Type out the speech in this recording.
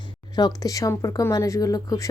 রক্তের সম্পর্ক মানুষগুলো খুব।